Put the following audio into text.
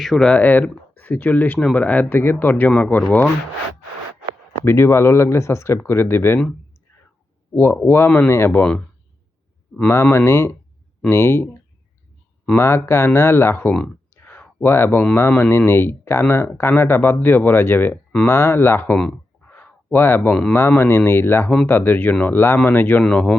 সূরা এর 46 নম্বর আয়াত থেকে তর্জমা করব। ভিডিও ভালো লাগলে সাবস্ক্রাইব করে দিবেন। ওয়া মানে এবং, মা মানে নেই, মা কানা লাহুম, ওয়া এবং মা মানে নেই, কানাটা বাদ দিয়ে পড়া যাবে, মা লাহুম, ওয়া এবং মা মানে নেই, লাহুম তাদের জন্য, লা মানে জন্য, হুম।